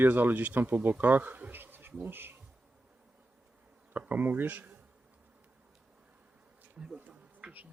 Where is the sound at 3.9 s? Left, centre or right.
Right.